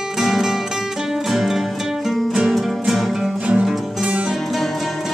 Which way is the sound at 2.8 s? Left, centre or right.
Centre.